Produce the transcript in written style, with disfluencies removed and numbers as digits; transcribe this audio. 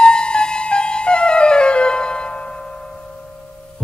(no speech)